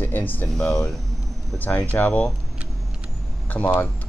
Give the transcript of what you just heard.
Instant mode. The time travel. Come on.